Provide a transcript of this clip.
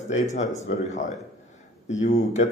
Data is very high. You get